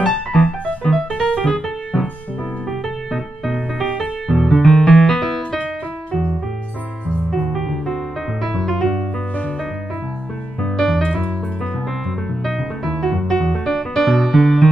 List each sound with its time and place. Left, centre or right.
0.0 s music: centre
3.1 s music: centre
3.8 s music: centre
4.3 s music: centre
7.2 s music: centre
8.7 s music: centre
10.6 s music: centre
12.4 s music: centre